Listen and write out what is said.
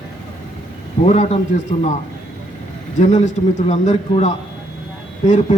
పోరాటం చేస్తున్న జర్నలిస్టు మిత్రులందరికీ కూడా పేరు పేరు.